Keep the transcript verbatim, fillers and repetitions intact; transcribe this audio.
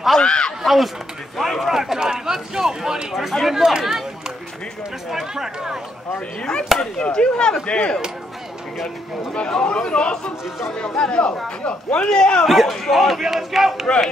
I was, I was. Let's go, buddy. Just like practice. Are you I fucking do have a clue. One down. All of you, let's go. Right.